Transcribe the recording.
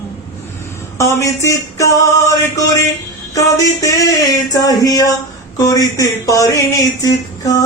আমি চিৎকার করে কাঁদিতে চাহিয়া করিতে পারিনি চিৎকার।